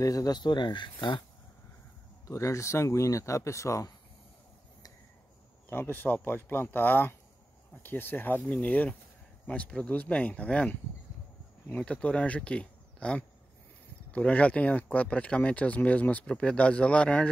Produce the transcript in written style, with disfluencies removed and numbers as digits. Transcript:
Beleza das toranjas, tá? Toranja sanguínea, tá, pessoal? Então, pessoal, pode plantar. Aqui é Cerrado Mineiro, mas produz bem, tá vendo? Muita toranja aqui, tá? Toranja tem praticamente as mesmas propriedades da laranja.